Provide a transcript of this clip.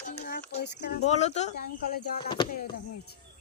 আর পরিষ্কার। বলো তো। টাইম কলে জল আসতে এরকম হয়েছে।